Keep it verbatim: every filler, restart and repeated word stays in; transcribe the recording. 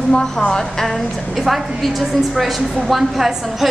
My heart, and if I could be just inspiration for one person.